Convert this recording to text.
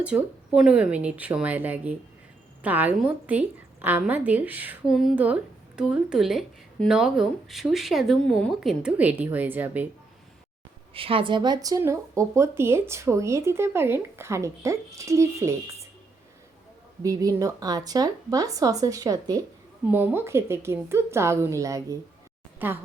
জোর 15 মিনিট সময় লাগে। তার মধ্যেই আমাদের সুন্দর তুলতুলে নরম সুস্বাদু মোমো কিন্তু রেডি হয়ে যাবে। সাজাবার জন্য ওপর দিয়ে ছড়িয়ে দিতে পারেন খানিকটা চিলি ফ্লেক্স। বিভিন্ন আচার বা সসের সাথে মোমো খেতে কিন্তু দারুণ লাগে। তাহলে।